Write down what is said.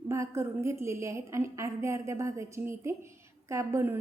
भाग करून घेतलेले आहेत आणि अर्ध्या अर्ध्या भागाची मी इथे काप बनवून.